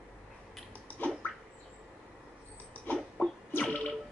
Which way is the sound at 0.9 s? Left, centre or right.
Left.